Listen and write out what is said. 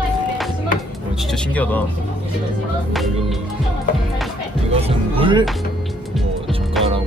진짜 신기하다. 여기는 이것은 물, 뭐 젓가락.